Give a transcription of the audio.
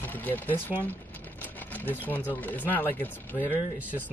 To get this one. This one's it's not like it's bitter, it's just